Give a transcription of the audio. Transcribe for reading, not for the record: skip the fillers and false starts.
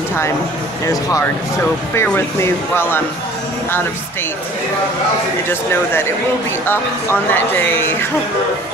Time is hard, so bear with me while I'm out of state. And just know that it will be up on that day.